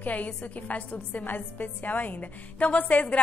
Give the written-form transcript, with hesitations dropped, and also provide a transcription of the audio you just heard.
Que é isso que faz tudo ser mais especial ainda. Então vocês